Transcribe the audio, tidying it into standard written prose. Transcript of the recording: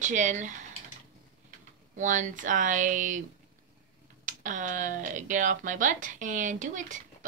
Once I get off my butt and do it.